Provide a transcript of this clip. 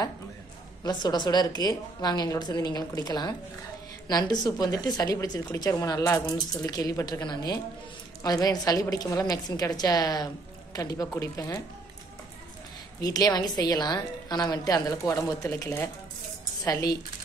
நல்லா சுட சுட இருக்குது. வாங்க எங்களோட சேர்ந்து நீங்களும் குடிக்கலாம். நண்டு சூப் வந்துட்டு சளி பிடிச்சது குடித்தா ரொம்ப நல்லா இருக்கும்னு சொல்லி கேள்விப்பட்டிருக்கேன் நான். அது மாதிரி எனக்கு சளி பிடிக்கும் போதெல்லாம் மேக்ஸிமம் கிடைச்சா கண்டிப்பாக குடிப்பேன். வீட்டிலே வாங்கி செய்யலாம். ஆனால் வந்துட்டு அந்தளவுக்கு உடம்பு ஒத்துழைக்கல, சளி.